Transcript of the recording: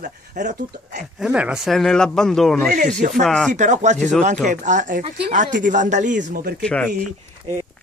Era tutto. Beh, ma sei nell'abbandono, ci si fa Ma sì, però qua ci sono anche atti di vandalismo, perché Certo. Qui.